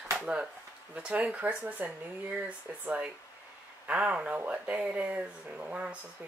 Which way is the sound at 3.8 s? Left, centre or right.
Right.